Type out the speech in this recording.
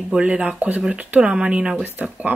Bolle d'acqua, soprattutto la manina questa qua.